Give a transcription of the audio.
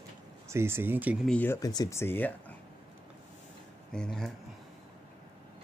สี่สีจริงๆที่มีเยอะเป็น10สีอ่ะ นี่นะฮะ